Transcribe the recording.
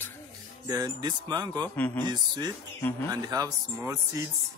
Then this mango is sweet and have small seeds.